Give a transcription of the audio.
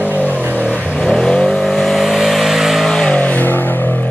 (no speech)